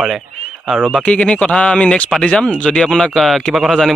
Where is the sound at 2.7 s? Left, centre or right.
Centre.